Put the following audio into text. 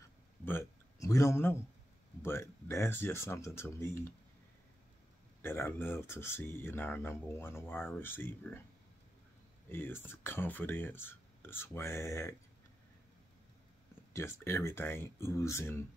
But we don't know. But that's just something to me that I love to see in our number one wide receiver is the confidence, the swag, just everything oozing.